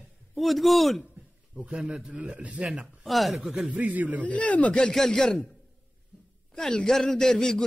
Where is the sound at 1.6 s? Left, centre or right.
Right.